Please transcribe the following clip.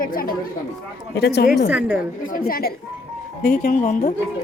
এটা চন্দন, দেখি কেমন গন্ধ।